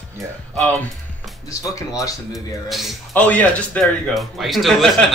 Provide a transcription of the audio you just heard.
Yeah. Just fucking watch the movie already. Oh yeah, just there you go. Why are you still listening?